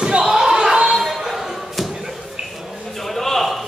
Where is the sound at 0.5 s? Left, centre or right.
Right.